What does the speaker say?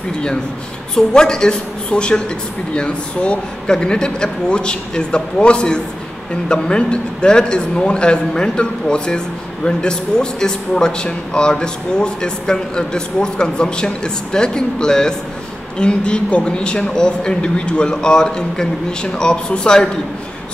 Experience. So what is social experience? So cognitive approach is the process in the that is known as mental process when discourse is production or discourse consumption is taking place in the cognition of individual or in cognition of society.